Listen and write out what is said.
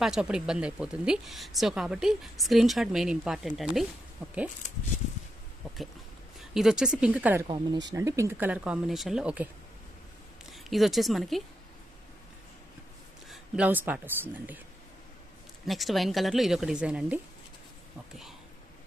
అప్పుడు ఇబ్బంది అయిపోతుంది. సో కాబట్టి screen shot main important అండి. ఓకే, ఇది వచ్చేసి pink colour combination అండి. పింక్ కలర్ కాంబినేషన్లో, ఓకే, ఇది వచ్చేసి మనకి బ్లౌజ్ పార్ట్ వస్తుందండి. నెక్స్ట్ వైన్ కలర్లో ఇది ఒక డిజైన్ అండి. ఓకే.